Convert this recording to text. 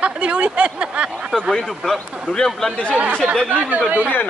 Durian. After going to durian plantation, you said that leaf is a durian.